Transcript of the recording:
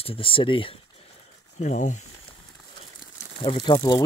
To the city, you know, every couple of